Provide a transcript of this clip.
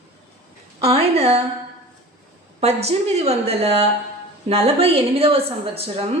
ఆయన 1848వ సంవత్సరం.